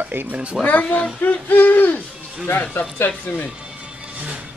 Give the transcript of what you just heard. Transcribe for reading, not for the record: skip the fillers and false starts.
8 minutes left. Guys, stop texting me.